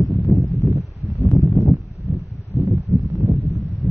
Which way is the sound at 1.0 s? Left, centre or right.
Right.